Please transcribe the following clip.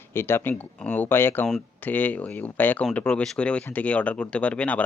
এটা আপনি উপায় অ্যাকাউন্টে প্রবেশ করে ওইখান থেকে অর্ডার করতে পারবেন। আবার।